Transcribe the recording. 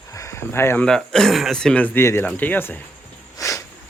ভাই আমরা সিমেন্স দিয়ে দিলাম, ঠিক আছে।